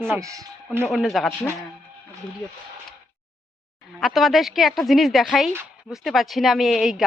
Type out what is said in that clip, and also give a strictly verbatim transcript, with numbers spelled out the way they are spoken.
অন্য অন্য জায়গাত না। আর তোমাদেরকে একটা জিনিস দেখাই, বুঝতে পারছি না আমি এই।